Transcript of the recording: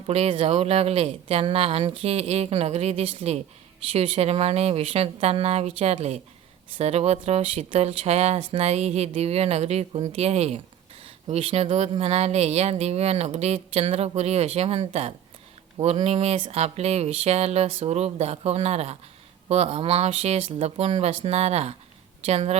पुढे जाऊ लागले. त्यांना आणखी एक नगरी दिसली. शिवशर्माने विष्णुदूतांना विचारले, सर्वत्र शीतल छाया असणारी ही दिव्य नगरी कोणती आहे? विष्णुदूत म्हणाले, या दिव्य नगरीस चंद्रपुरी असे म्हणतात. पौर्णिमेस आपले विशाल स्वरूप दाखवणारा व अमावास्येस लपून बसणारा चंद्र.